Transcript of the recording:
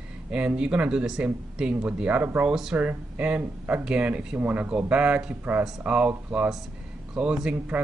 And you're gonna do the same thing with the other browser. And again, if you want to go back, you press Alt plus closing.